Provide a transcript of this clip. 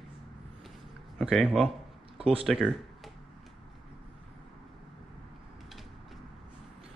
Okay, well, cool sticker.